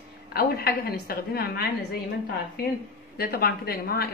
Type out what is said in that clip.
أول حاجة هنستخدمها معانا زي ما أنتم عارفين ده طبعا كده يا جماعة.